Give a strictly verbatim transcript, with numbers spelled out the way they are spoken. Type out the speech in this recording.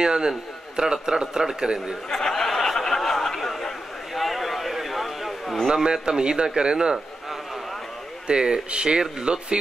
आंदन तड़ तड़ तड़ करेंदे। न मैं तमहीदा करे ना ते शेर लुत्फी।